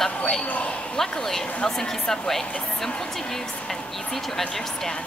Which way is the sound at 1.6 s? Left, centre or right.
Centre.